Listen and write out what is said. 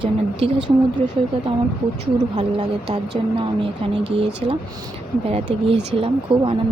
জন্য দীঘা সমুদ্র সৈকত আমার প্রচুর ভালো লাগে, তার জন্য আমি এখানে গিয়েছিলাম, বেড়াতে গিয়েছিলাম, খুব আনন্দ।